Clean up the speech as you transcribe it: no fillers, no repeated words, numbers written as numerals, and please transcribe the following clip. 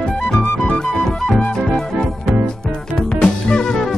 (no speech)